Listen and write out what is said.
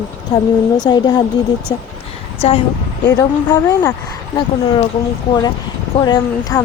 ঠাম্মি অন্য সাইডে হাত দিয়ে দিচ্ছে। যাই হোক, এরকমভাবেই না না কোনো রকম করে করে।